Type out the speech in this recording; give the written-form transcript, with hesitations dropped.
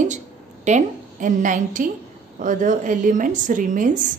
10 and 90, other elements remains.